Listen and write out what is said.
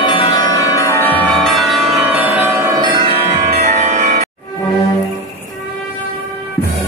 (no speech)